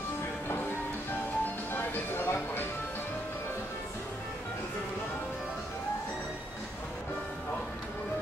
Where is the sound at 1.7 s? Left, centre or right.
Left.